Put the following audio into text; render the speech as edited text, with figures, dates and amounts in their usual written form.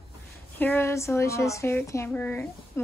Here is Alicia's favorite camper.